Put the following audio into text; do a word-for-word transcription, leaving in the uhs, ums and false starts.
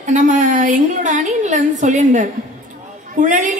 நம்ம எங்களோட அணியில இருந்து சொல்லியிருந்தார், குழலில்.